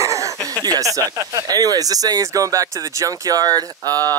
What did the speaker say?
You guys suck. Anyways, this thing is going back to the junkyard.